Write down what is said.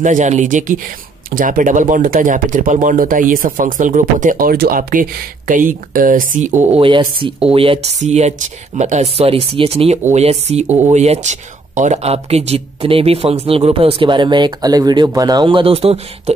जान लीजिए कि जहाँ पे डबल बॉन्ड होता है, जहाँ पे ट्रिपल बॉन्ड होता है, ये सब फंक्शनल ग्रुप होते हैं। और जो आपके कई COOH, COH, CH, sorry CH नहीं, OH, COOH और आपके जितने भी फंक्शनल ग्रुप है उसके बारे में एक अलग वीडियो बनाऊंगा दोस्तों। तो।